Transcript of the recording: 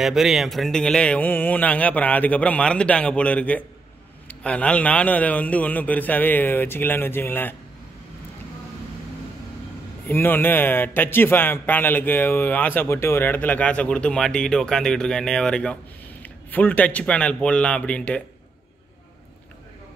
பேர் என் ஃப்ரெண்டுங்களே ஊனாங்க. அப்புறம் அதுக்கப்புறம் மறந்துட்டாங்க போல இருக்குது. அதனால் நானும் அதை வந்து ஒன்றும் பெருசாகவே வச்சுக்கலான்னு வச்சுங்களேன். இன்னொன்று டச்சு பேனலுக்கு ஆசைப்பட்டு ஒரு இடத்துல காசை கொடுத்து மாட்டிக்கிட்டு உக்காந்துக்கிட்டு இருக்கேன் இன்னைய வரைக்கும். Full touch panel போடலாம் அப்படின்ட்டு.